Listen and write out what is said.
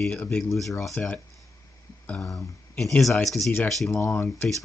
A big loser off that in his eyes, because he's actually long Facebook.